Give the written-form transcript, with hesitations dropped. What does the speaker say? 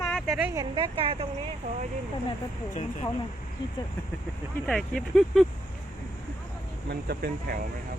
มาจะได้เห็น background ตรงนี้ขอยืน แต่ไหนไปปลูกของเขาหน่อยที่จะ ที่ถ่ายคลิป มันจะเป็นแถวไหมครับ?